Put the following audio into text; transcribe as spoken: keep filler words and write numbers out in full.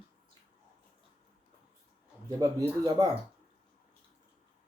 যাবা বিয়েতে যাবা?